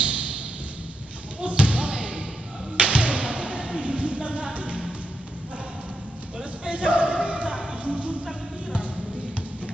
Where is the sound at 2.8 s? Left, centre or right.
Right.